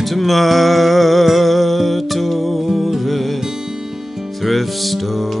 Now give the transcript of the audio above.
To my red thrift store.